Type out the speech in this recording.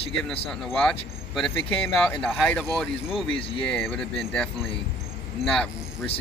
She giving us something to watch. But if it came out in the height of all these movies, yeah, it would have been definitely not received.